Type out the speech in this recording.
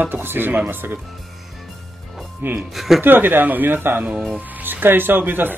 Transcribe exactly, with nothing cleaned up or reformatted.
納得してしまいましたけど。うん。というわけで、あの、皆さん、あの、司会者を目指す。